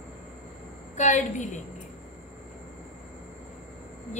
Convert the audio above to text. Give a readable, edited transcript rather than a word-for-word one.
Curd भी लेंगे।